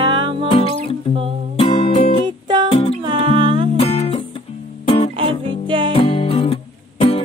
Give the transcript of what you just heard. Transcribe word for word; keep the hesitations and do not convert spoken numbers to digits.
Amo un poquito más every day.